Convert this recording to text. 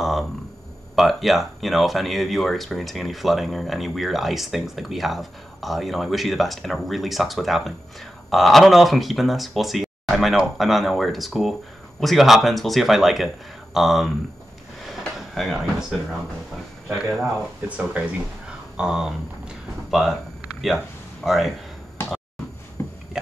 But yeah, you know, if any of you are experiencing any flooding or any weird ice things like we have, you know, I wish you the best, and it really sucks what's happening. I don't know if I'm keeping this. We'll see. I might not wear it to school. We'll see what happens. We'll see if I like it. Hang on, I'm gonna spin around real quick. Check it out. It's so crazy. But yeah, all right. Yeah.